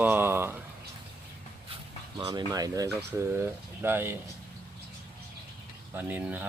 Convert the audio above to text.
ก็ มาใหม่ ๆ เลยก็คือได้ ปลานิลนะครับ